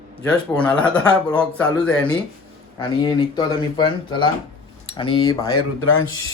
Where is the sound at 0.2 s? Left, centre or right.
Centre.